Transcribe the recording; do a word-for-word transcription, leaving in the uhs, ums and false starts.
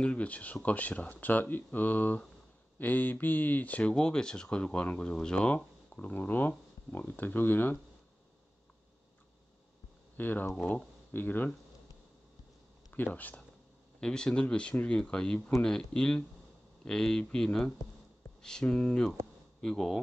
넓이의 최소값이라. 자, 이, 어, 에이비 제곱의 최소값을 구하는 거죠. 그죠? 그러므로 뭐 일단 여기는 A라고 여기를 B라 합시다. 에이비씨 넓이가 십육이니까 이분의 일 에이비는 십육이고.